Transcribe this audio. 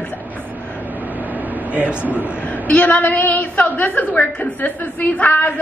Sex. Absolutely. You know what I mean? So this is where consistency ties